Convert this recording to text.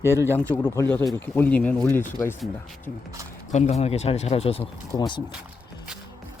얘를 양쪽으로 벌려서 이렇게 올리면 올릴 수가 있습니다. 지금 건강하게 잘 자라줘서 고맙습니다.